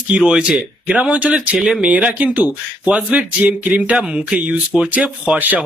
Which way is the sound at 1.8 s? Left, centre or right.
Right.